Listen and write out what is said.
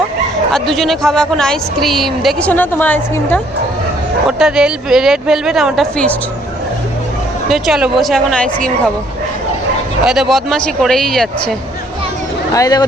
আর দুজনে খাবো এখন আইসক্রিম। দেখিস না তোমার আইসক্রিমটা? ওটা রেড ভেলভেট, আমারটা ফিস্ট। তো চলো বসে এখন আইসক্রিম খাবো। হয়তো বদমাশি করেই যাচ্ছে। আর দেখো।